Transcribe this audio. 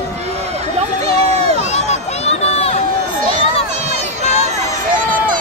영재야! 태연아!